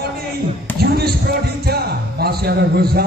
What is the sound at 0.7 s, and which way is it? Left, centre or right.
Basketball bounce, right.